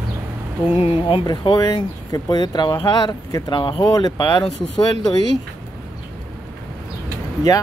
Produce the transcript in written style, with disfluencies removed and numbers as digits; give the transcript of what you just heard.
Un hombre joven que puede trabajar, que trabajó, le pagaron su sueldo y ya.